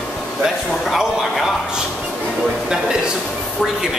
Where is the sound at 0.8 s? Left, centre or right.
Centre.